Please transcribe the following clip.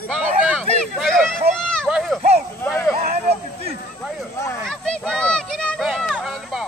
Ball down. Right here. Right here. Right here. Line up the defense. Right here. Back behind the ball.